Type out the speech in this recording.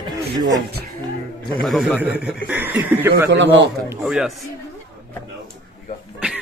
You won't. I don't bet it. You're gonna kolla maten. Oh yes.